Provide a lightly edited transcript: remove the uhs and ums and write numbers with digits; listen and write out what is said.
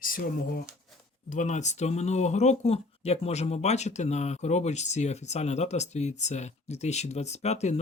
7.12 минулого року. Як можемо бачити, на коробочці офіціальна дата стоїть, це 2025.